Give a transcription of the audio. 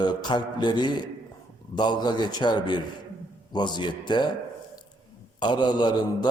Kalpleri dalga geçer bir vaziyette, aralarında.